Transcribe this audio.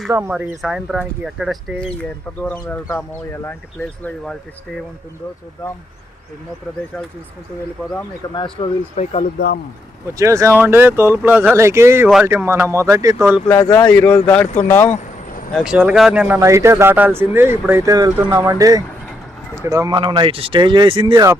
చూద్దాం మరి సాయంత్రానికి ఎక్కడ స్టే, ఎంత దూరం వెళ్తామో, ఎలాంటి ప్లేస్లో ఇవాళ స్టే ఉంటుందో చూద్దాం. ఎన్నో ప్రదేశాలు చూసుకుంటూ వెళ్ళిపోదాం. ఇక మాస్ట్రో వీల్స్ పై కలుద్దాం. వచ్చేసామండి టోల్ ప్లాజాలోకి. ఇవాళ మన మొదటి టోల్ ప్లాజా ఈరోజు దాటుతున్నాం. యాక్చువల్గా నిన్న నైటే దాటాల్సింది, ఇప్పుడైతే వెళ్తున్నామండి. ఇక్కడ మనం నైట్ స్టే చేసింది ఆ.